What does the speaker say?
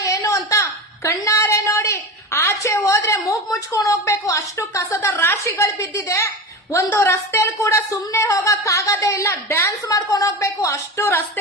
ಏನು ಅಂತ ಕಣ್ಣಾರೆ ನೋಡಿ. ಆಚೆ ಹೋದ್ರೆ ಮೂಗ್ ಮುಚ್ಕೊಂಡು ಹೋಗ್ಬೇಕು, ಅಷ್ಟು ಕಸದ ರಾಶಿಗಳು ಬಿದ್ದಿದೆ. ಒಂದು ರಸ್ತೆಯಲ್ಲಿ ಕೂಡ ಸುಮ್ನೆ ಹೋಗಕ್ ಆಗದೇ ಇಲ್ಲ, ಡ್ಯಾನ್ಸ್ ಮಾಡ್ಕೊಂಡು ಹೋಗ್ಬೇಕು, ಅಷ್ಟು ರಸ್ತೆ.